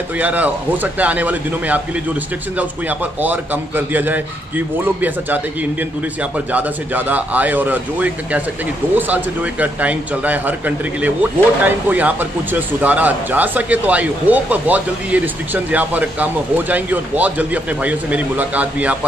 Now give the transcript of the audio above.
तो यार हो सकता है आने वाले दिनों में आपके लिए जो रिस्ट्रिक्शन है उसको यहाँ पर और कम कर दिया जाए, कि वो लोग भी ऐसा चाहते हैं कि इंडियन टूरिस्ट यहाँ पर ज़्यादा से ज़्यादा आए और जो एक कह सकते हैं कि 2 साल से जो एक टाइम चल रहा है हर कंट्री के लिए, वो टाइम को यहाँ पर कुछ सुधारा जा सके। तो I hope बहुत जल्दी ये रिस्ट्रिक्शन यहाँ पर कम हो जाएंगी और बहुत जल्दी अपने भाइयों से मेरी मुलाकात भी यहाँ पर।